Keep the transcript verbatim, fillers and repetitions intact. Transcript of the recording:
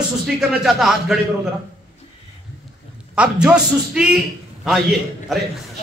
सुस्ती करना चाहता हाथ खड़े करो जरा। अब जो सुस्ती, हाँ ये, अरे।